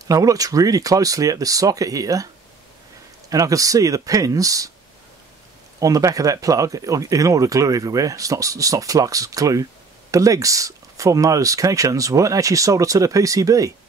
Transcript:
And I looked really closely at this socket here, and I could see the pins on the back of that plug. Ignore the glue everywhere, it's not flux, it's glue. The legs from those connections weren't actually soldered to the PCB.